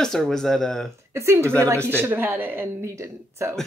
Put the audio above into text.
Or was that a... It seemed to me like he should have had it, and he didn't, so.